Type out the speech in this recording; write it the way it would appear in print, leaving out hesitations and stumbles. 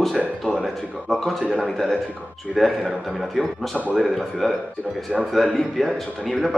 Buses, todo eléctricos. Los coches ya la mitad eléctricos. Su idea es que la contaminación no se apodere de las ciudades, sino que sean ciudades limpias y sostenibles.